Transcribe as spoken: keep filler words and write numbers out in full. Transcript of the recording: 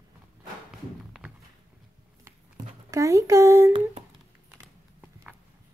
干一干。